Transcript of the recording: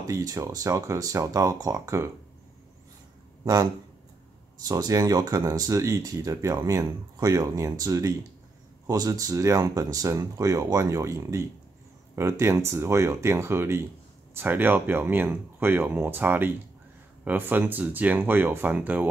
地球，小可小到夸克。那首先有可能是液体的表面会有粘滞力，或是质量本身会有万有引力，而电子会有电荷力，材料表面会有摩擦力，而分子间会有凡德。